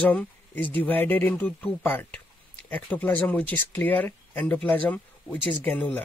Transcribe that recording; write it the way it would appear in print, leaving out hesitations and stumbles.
Is divided into two parts, ectoplasm which is clear, endoplasm which is granular.